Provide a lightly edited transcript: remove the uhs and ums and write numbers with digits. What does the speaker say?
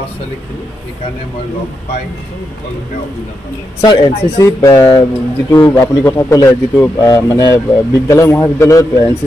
ছোৱালীখিনি, সেইকাৰণে মই লগ পাই সকলোকে অভিনন্দন। ছাৰ, NCC যিটো আপুনি কথা ক'লে, যিটো মানে বিদ্যালয় মহাবিদ্যালয়ত NCC।